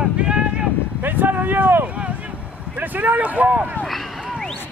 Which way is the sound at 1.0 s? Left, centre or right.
Right.